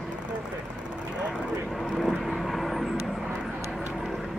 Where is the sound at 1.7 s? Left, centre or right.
Centre.